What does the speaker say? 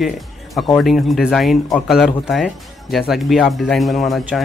के अकॉर्डिंग हम डिज़ाइन और कलर होता है, जैसा कि भी आप डिज़ाइन बनवाना चाहें।